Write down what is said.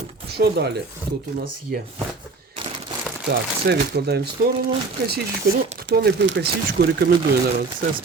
Що далі тут у нас є? Так, це відкладаємо в сторону косичку. Ну, хто не пив косичку, рекомендую, народ. Це.